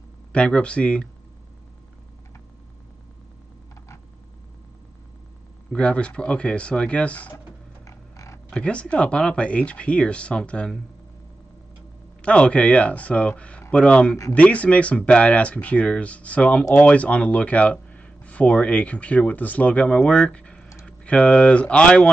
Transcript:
Bankruptcy. Graphics Pro. Okay, so I guess it got bought out by HP or something. Oh, okay, yeah. So, but they used to make some badass computers. So I'm always on the lookout for a computer with this logo at my work because I want.